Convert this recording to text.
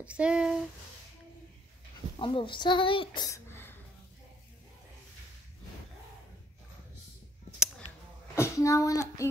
There on both sides. Now when you